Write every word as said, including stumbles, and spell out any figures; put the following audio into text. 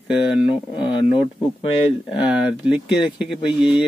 No, notebook में लिख के रखिए कि भाई ये।